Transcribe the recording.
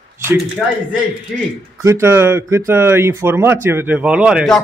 Și 60 și... Câtă informație de valoare. Da.